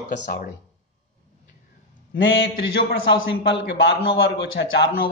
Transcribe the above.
ચોક્કસ આવડે. ને ત્રીજો પણ સાવ સિમ્પલ કે 12નો વર્ગ ઓછા 4નો.